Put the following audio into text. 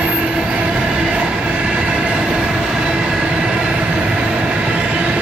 (no speech)